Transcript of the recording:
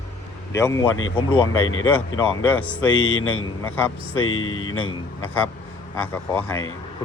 เดี๋ยวงวดนี้ผมลวงใดนี่เด้อพี่น้องเด้อ41นะครับ41นะครับอ่ะก็ขอให้คุณ